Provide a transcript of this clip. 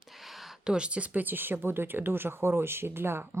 Тож, ці спиці ще будуть дуже хороші для